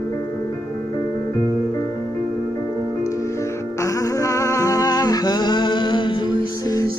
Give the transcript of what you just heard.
I heard.